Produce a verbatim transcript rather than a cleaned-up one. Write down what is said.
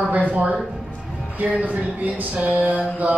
by four here in the Philippines and uh,